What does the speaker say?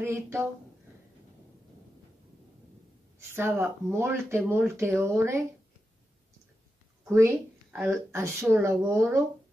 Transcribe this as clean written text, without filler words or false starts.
Stava molte, molte ore qui al suo lavoro.